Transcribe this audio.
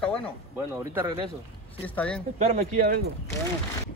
Está bueno. Bueno, ahorita regreso. Sí, está bien. Espérame aquí, ya vengo. Bueno.